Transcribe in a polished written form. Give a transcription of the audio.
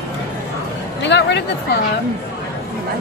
They got rid of the pho.